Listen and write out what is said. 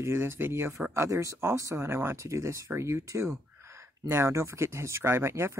Do this video for others also, and I want to do this for you too. Now, don't forget to subscribe button yet.